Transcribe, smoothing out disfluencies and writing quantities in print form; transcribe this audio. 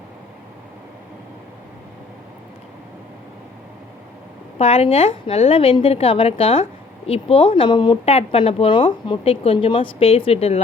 பாருங்கள், நல்லா வெந்திருக்கு அவரைக்காய். இப்போது நம்ம முட்டை ஆட் பண்ண போகிறோம். முட்டைக்கு கொஞ்சமாக ஸ்பேஸ் விட்டுடலாம்.